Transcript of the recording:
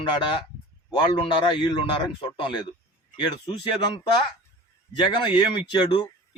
ఉన్నాడా, వాళ్ళు ఉన్నారా, వీళ్ళు ఉన్నారా అని చూడటం లేదు. ఇక్కడ చూసేదంతా జగన్ ఏమి ఇచ్చాడు,